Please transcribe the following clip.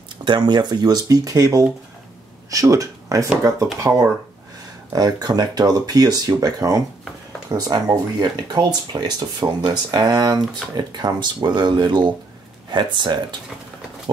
Then we have a USB cable. Shoot, I forgot the power connector, the PSU back home, because I'm over here at Nicole's place to film this, and it comes with a little headset.